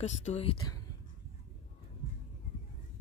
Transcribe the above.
Стоит.